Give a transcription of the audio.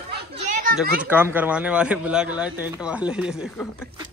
जो कुछ काम करवाने वाले बुला के लाए, टेंट वाले, ये देखो।